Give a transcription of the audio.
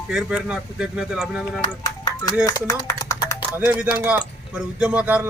పేరు పేరున కృతజ్ఞతలు, అభినందనలు తెలియజేస్తున్నాం. అదేవిధంగా మరి ఉద్యమకారులు.